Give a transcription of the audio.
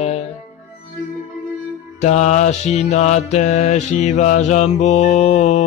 Tashinate Shiva Jambo.